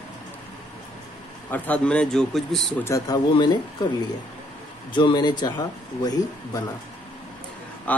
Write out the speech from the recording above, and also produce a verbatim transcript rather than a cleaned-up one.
अर्थात मैंने जो कुछ भी सोचा था वो मैंने कर लिया, जो मैंने चाहा वही बना।